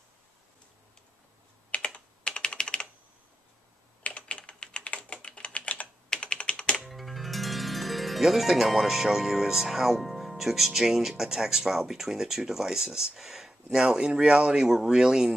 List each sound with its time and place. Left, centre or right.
1.7 s computer keyboard: left
4.0 s typing: left
6.0 s computer keyboard: centre
6.8 s speech: centre